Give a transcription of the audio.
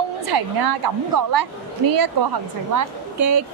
風情啊感覺咧，呢一個行程咧嘅。